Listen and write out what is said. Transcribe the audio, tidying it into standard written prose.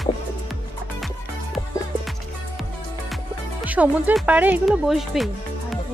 সমুদ্রের পাড়ে এগুলো বসবেই।